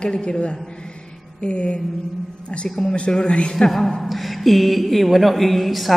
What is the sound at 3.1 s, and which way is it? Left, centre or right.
Speech, left.